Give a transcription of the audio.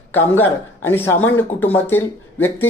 कामगार आणि सामान्य कुटुंबातील व्यक्ती.